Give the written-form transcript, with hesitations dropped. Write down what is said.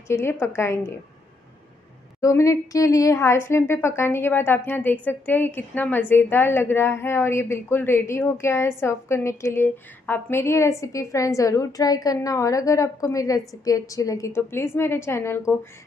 के लिए पकाएंगे। 2 मिनट के लिए हाई फ्लेम पे पकाने के बाद आप यहाँ देख सकते हैं कि कितना मज़ेदार लग रहा है और ये बिल्कुल रेडी हो गया है सर्व करने के लिए। आप मेरी ये रेसिपी फ्रेंड्स ज़रूर ट्राई करना और अगर आपको मेरी रेसिपी अच्छी लगी तो प्लीज़ मेरे चैनल को